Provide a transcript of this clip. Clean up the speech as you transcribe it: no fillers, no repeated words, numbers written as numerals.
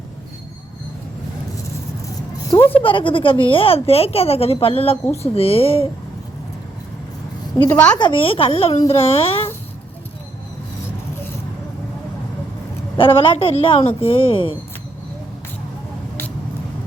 தூசு பறக்குது கவி, அது தேய்க்காத கவி, பல்லெல்லாம் கூசுது. இங்கிட்டு வா கவி, கண்ணில் விழுந்துறேன். வேறு விளையாட்டு இல்லை அவனுக்கு.